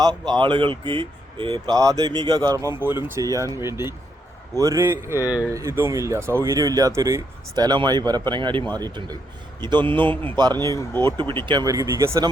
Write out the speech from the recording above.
ആളുകൾക്ക് പ്രാഥമിക കർമ്മം പോലും ചെയ്യാൻ വേണ്ടി ഒരു ഇതുമില്ല, സൗകര്യമില്ലാത്തൊരു സ്ഥലമായി പരപ്പനങ്ങാടി മാറിയിട്ടുണ്ട്. ഇതൊന്നും പറഞ്ഞ് വോട്ട് പിടിക്കാൻ വരിക, വികസനം.